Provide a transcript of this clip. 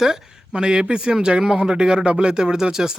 మన AP CM Jaganmohan Reddy గారు డబ్బులు అయితే విడుదల చేస్తారు.